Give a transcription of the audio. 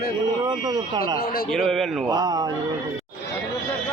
20,000తో చెప్తాడా? 20,000 నువ్వు.